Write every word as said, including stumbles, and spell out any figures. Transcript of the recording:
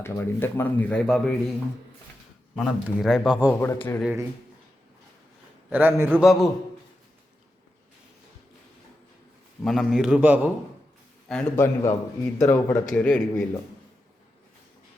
అట్లా పడి ఇంతకు మనం మిర్రాయి బాబు ఏడి? మన బీరాయి బాబు అవ్వడట్లేడు ఏడి? ఎరా మిర్రు బాబు, మన మిర్రు బాబు అండ్ బన్నీ బాబు ఈ ఇద్దరు అవ్వపడట్లేరు ఏడికి వీళ్ళు.